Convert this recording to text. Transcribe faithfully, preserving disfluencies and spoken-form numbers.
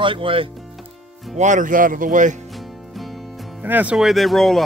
Right way. Water's out of the way. And that's the way they roll up.